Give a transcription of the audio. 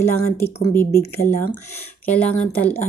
Kailangan tikom bibig ka lang. Kailangan.